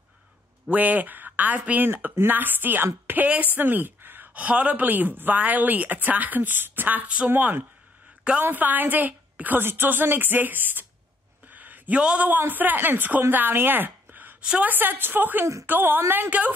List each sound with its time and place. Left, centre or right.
0.7 s a woman's voice: right
11.4 s a sound: right
12.0 s a man's voice: centre
12.3 s a woman's voice: right